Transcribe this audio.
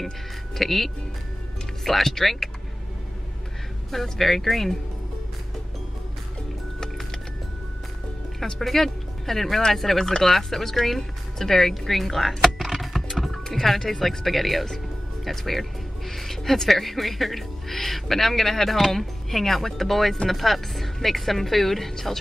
To eat slash drink. Well, that's very green. That's pretty good. I didn't realize that it was the glass that was green. It's a very green glass. It kind of tastes like SpaghettiOs. That's weird. That's very weird. But now I'm gonna head home, hang out with the boys and the pups, make some food, tell